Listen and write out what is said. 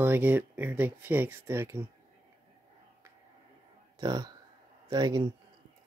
I get everything fixed, I can.